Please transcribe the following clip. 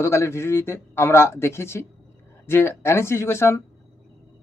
গতকালের ভিডিওটিতে আমরা দেখেছি যে এনএসসি এডুকেশন।